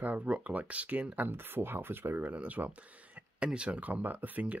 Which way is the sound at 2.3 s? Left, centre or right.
Right.